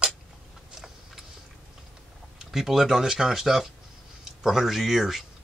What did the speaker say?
People lived on this kind of stuff for hundreds of years.